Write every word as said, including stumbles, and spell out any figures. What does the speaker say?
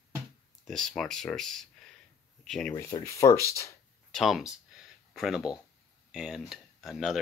This Smart Source, January thirty-first, Tums, printable, and another.